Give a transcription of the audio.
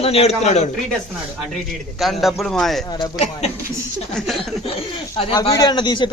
ఏడుతున్నాడు వాడు. ట్రీట్ ఇస్తున్నాడు. ఆ ట్రీట్. కానీ డబ్బులు మాయే. ఆ డబ్బులు మాయే. ఆ వీడియో అన్న తీసే.